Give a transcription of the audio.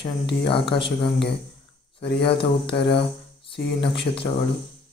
D ಆಕಾಶಗಂಗೆ. ಸರಿಯಾದ ಉತ್ತರ C ನಕ್ಷತ್ರಗಳು.